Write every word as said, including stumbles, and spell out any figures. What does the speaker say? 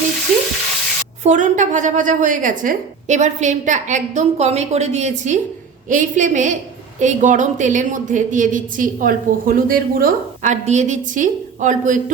নিচ্ছি। ফোড়নটা ভাজা ভাজা হয়ে গেছে। এবার ফ্লেমটা একদম কমে করে দিয়েছি। এই ফ্লেমে এই গরম তেলের মধ্যে দিয়ে দিচ্ছি অল্প হলুদের গুঁড়ো আর দিয়ে দিচ্ছি অল্প একটু।